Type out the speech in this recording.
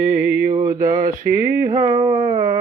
এই উদাসী হাওয়া।